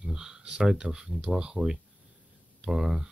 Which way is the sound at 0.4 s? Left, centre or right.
Centre.